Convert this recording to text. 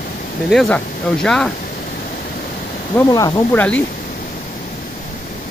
Beleza? Eu já... Vamos lá, vamos por ali.